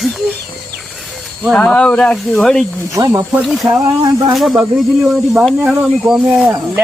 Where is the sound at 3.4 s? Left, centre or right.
Centre.